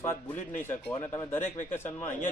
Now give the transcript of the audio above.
સ્વાદ ભૂલી જ નહીં શકો અને તમે દરેક વેકેશનમાં અહીંયા.